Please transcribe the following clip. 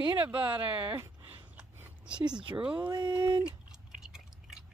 Peanut butter. She's drooling.